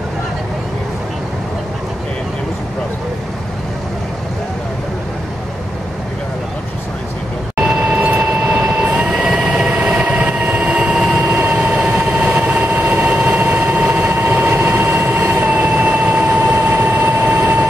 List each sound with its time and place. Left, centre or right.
7.5 s vehicle: centre